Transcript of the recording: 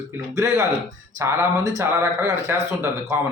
వీళ్ళు ముగ్గురే కాదు, చాలామంది చాలా రకాలుగా అక్కడ చేస్తుంటారు, కామన్.